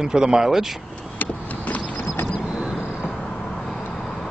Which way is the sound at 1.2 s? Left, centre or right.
Left.